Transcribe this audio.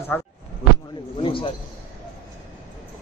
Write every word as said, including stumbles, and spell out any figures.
Good morning, sir.